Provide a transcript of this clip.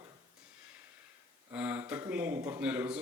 Таку мову партнери розуміють.